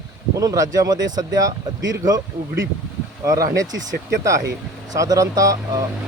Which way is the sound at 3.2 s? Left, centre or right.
Right.